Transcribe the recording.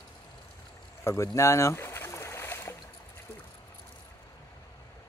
Pagod na, no?